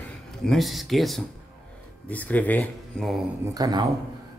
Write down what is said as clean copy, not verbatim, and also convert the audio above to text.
Não se esqueçam de inscrever no canal.